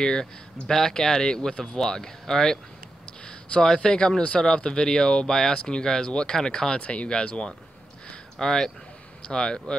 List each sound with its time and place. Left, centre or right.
0.0 s speech: centre
8.4 s speech: centre